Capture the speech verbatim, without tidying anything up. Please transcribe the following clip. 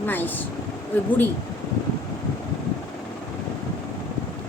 বদমাইশ ওই বুড়ি।